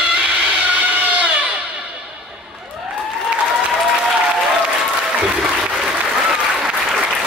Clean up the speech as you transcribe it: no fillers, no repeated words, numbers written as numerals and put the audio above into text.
Thank you.